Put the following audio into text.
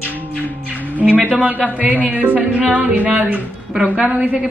Ni me he tomado el café, ni he desayunado, ni nadie. Broncano dice que